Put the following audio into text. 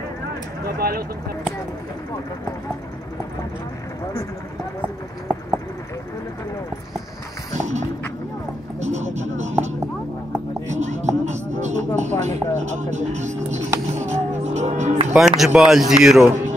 5 بال 0.